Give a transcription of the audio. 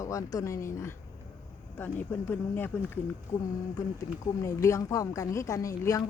อ่อนต้นอันนี้นะ ตอนนี้เพิ่นเนี่ยเพิ่นขึ้นกลุ่มเพิ่นเป็นกลุ่มในเหลืองพร้อมกันคือกันนี่เหลือง